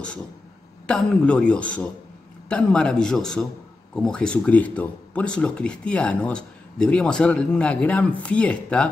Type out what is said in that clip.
Tan glorioso, tan maravilloso como Jesucristo. Por eso los cristianos deberíamos hacer una gran fiesta.